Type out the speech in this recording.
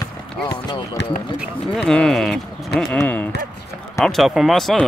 I don't know, but I'm tough on my son.